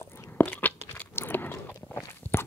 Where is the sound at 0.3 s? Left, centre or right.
Left.